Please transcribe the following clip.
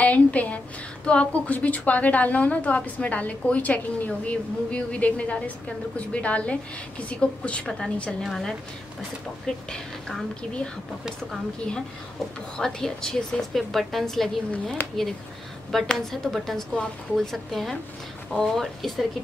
And पे है, तो आपको कुछ भी छुपा के डालना हो ना तो आप इसमें डाल लें, कोई चेकिंग नहीं होगी। मूवी वूवी देखने जा रहे हैं, इसके अंदर कुछ भी डाल लें, किसी को कुछ पता नहीं चलने वाला है। वैसे पॉकेट काम की भी, हाँ पॉकेट्स तो काम की हैं और बहुत ही अच्छे से इस पर बटन्स लगी हुई हैं। ये देखो बटन्स है, तो बटन्स को आप खोल सकते हैं और इस तरह की।